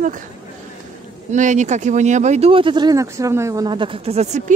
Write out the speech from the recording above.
Но я никак его не обойду, этот рынок, все равно его надо как-то зацепить.